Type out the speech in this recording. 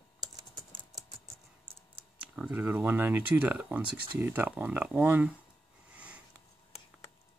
We're going to go to 192.168.1.1.